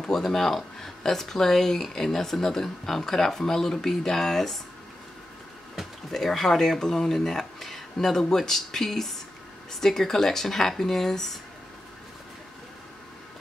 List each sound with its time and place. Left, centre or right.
0.1 s speech: centre
6.2 s speech: centre